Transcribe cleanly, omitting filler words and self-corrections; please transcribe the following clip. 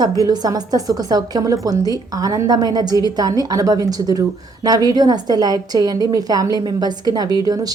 సభ్యులు సమస్త సుఖ సౌఖ్యములు పొంది ఆనందమైన జీవితాన్ని అనుభవించుదురు. నా వీడియో నచ్చితే లైక్ చేయండి. మీ ఫ్యామిలీ మెంబర్స్కి నా వీడియోను.